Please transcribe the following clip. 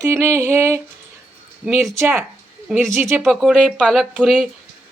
तिने हे मिरचीचे पकोडे, पालकपुरी.